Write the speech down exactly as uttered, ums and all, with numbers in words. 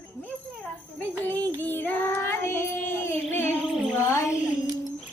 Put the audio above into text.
बिजली गिराने मैं हूँ आई.